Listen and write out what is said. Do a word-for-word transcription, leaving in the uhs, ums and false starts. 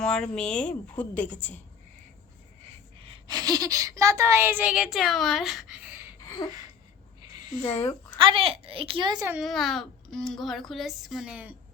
আমার মেয়ে ভূত দেখেছে। দাদা এসে গেছে আমার। যাই হোক। আরে কি হয়েছে না, উম, ঘর খুলে মানে।